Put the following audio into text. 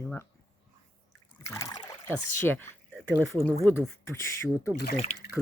Зараз ще телефон у воду впущу, то буде.